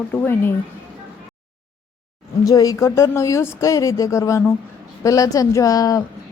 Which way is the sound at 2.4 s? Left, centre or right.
Centre.